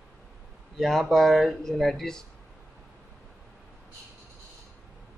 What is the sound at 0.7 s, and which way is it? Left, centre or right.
Speech, centre.